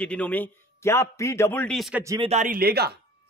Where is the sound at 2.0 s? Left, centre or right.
Centre.